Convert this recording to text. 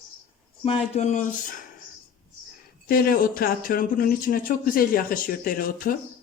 Maydanoz, dereotu atıyorum. Bunun içine çok güzel yakışıyor dereotu.